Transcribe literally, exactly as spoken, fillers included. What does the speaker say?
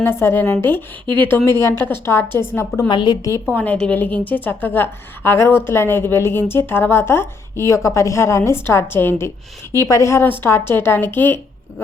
సరేనండి. ఇది తొమ్మిది గంటలకు స్టార్ట్ చేసినప్పుడు మళ్ళీ దీపం అనేది వెలిగించి, చక్కగా అగరవత్తులు అనేది వెలిగించి తర్వాత ఈ యొక్క పరిహారాన్ని స్టార్ట్ చేయండి. ఈ పరిహారం స్టార్ట్ చేయడానికి.